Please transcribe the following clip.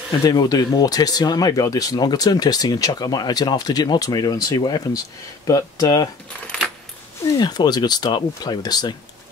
And then we'll do more testing on it. Maybe I'll do some longer term testing and chuck up my 8.5 digit multimeter and see what happens. But yeah, I thought it was a good start. We'll play with this thing.